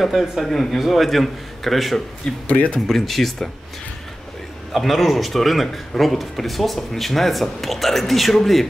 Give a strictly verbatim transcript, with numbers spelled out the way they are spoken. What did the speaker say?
Катается один, внизу один. Короче, и при этом, блин, чисто. Обнаружил, что рынок роботов-пылесосов начинается от полторы тысячи рублей.